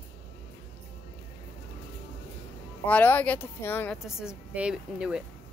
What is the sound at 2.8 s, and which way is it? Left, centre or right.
A woman's voice, centre.